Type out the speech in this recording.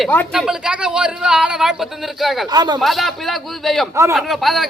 நம்மளுக்காக ஒரு ஆள வாய்ப்பு தந்திருக்கிறார்கள். மாதா பிதா குரு தெய்வம். பாதா.